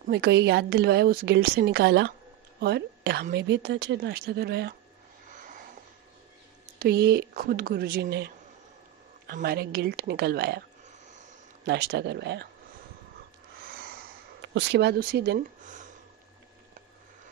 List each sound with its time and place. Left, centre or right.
0.0 s a woman's voice: right
5.3 s a sound: right
6.8 s speech: right
9.3 s speech: right
11.6 s a woman's voice: right
13.7 s a sound: right